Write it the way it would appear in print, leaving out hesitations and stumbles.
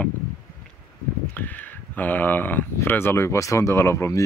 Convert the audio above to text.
Freza lui costă undeva la vreo 1000.